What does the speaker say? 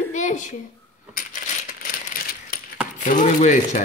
Invece. C'è pure questa.